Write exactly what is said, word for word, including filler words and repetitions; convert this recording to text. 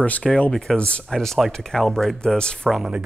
For scale, because I just like to calibrate this from an